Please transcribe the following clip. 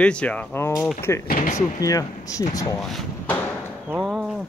咧食，OK，民宿边仔姓蔡，哦。